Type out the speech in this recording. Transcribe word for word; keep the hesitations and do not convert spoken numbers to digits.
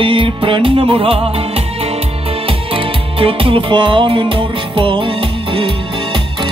Para namorar, teu telefone não responde.